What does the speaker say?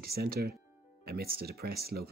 Centre, amidst a depressed local